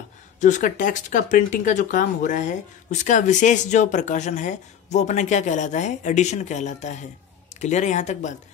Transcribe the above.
जो उसका टेक्स्ट का प्रिंटिंग का जो काम हो रहा है उसका विशेष जो प्रकाशन है वो अपना क्या कहलाता है? एडिशन कहलाता है। क्लियर है यहाँ तक बात?